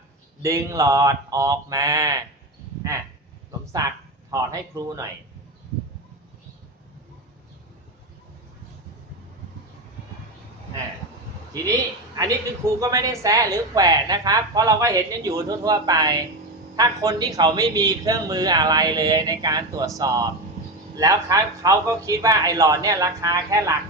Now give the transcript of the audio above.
ดึงหลอดออกมา อ่ะสมศักดิ์ถอดให้ครูหน่อย ทีนี้อันนี้คือครูก็ไม่ได้แซะหรือแขวะนะครับ เพราะเราก็เห็นกันอยู่ทั่วๆไป ถ้าคนที่เขาไม่มีเครื่องมืออะไรเลยในการตรวจสอบ แล้วเขาก็คิดว่าไอ้หลอดเนี่ยราคาแค่หลัก